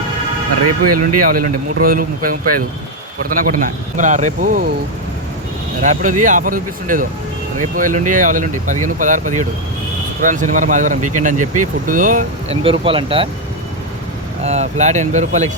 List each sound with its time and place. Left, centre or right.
0.9 s speech: right
1.2 s speech: right
5.8 s speech: right
14.4 s speech: right